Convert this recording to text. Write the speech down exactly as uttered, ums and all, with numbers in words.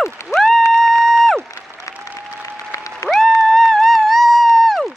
Woo! Woo!